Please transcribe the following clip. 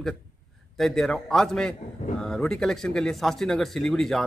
तय दे रहा हूँ। आज मैं रोटी कलेक्शन के लिए शास्त्री नगर सिलीगुड़ी जा।